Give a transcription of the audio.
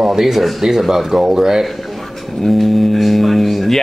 Well, these are both gold, right? Yeah.